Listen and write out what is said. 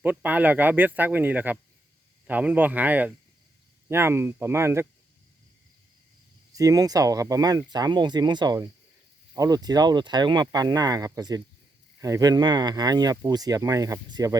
ปลดปลาแล้วก็เอาเบ็ดซักไว้นี่แหละครับ ถ้ามันบ่หายก็ ยามประมาณสัก 4 โมงเช้าครับประมาณ3 โมง 4 โมงเช้านี่ เอารถที่เรารถไถออกมาปั่นหน้าครับก็สิ ให้เพิ่นมาหาเหยื่อปูเสียบไม้ครับเสียบไว้